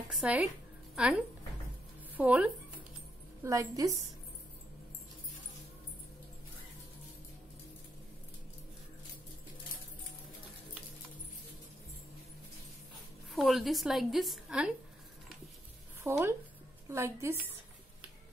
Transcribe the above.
Side and fold like this. Fold this like this and fold like this.